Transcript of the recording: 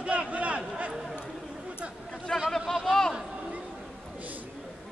Cristiano, olha para a bola!